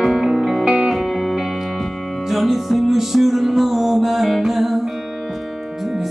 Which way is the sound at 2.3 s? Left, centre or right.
Centre.